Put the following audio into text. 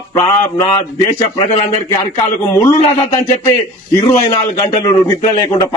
నా దేశ ప్రజలందరికీ అరికాలకు ముళ్ళు నాటద్దని చెప్పి 24 గంటలు నిద్ర లేకుండా.